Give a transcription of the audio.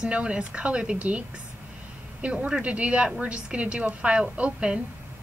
Known as Color the Geeks. In order to do that, we're just going to do a file open.